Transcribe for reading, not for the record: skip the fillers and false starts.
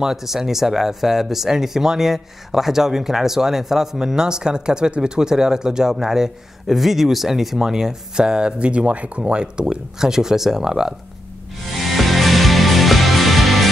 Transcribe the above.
مالت اسالني 7، فبسالني 8 راح اجاوب يمكن على سؤالين ثلاث من الناس كانت كاتبت لي بتويتر يا ريت لو جاوبنا عليه فيديو اسالني 8، ففيديو ما راح يكون وايد طويل. خلينا نشوف الأسئلة مع بعض.